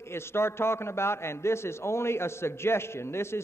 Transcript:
Start talking about, and this is only a suggestion, this is